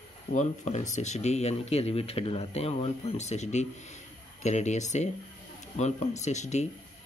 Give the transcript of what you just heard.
1.6D यानी कि rivet head बनाते हैं 1.6D के रेडियस से 1.6D।